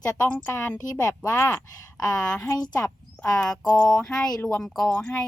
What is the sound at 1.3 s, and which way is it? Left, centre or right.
Speech, left.